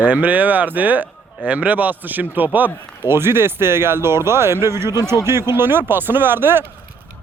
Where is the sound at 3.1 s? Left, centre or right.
Right.